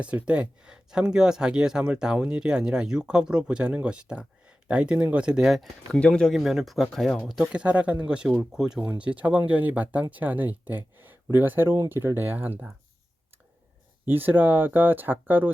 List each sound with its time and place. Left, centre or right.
0.0 s speech: centre
5.9 s speech: centre
6.3 s speech: centre; by 12.7 s right
14.0 s speech: right